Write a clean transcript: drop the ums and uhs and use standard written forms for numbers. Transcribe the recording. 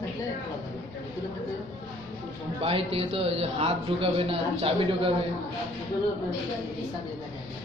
থাকলে খোলা যাবে, ভিতরে থাকলে কোনো সমস্যা। বাইরে থেকে তো এই যে হাত ঢুকাবে না চাবি ঢুকাবে? ভিতরে আপনার চাবি দেখেন।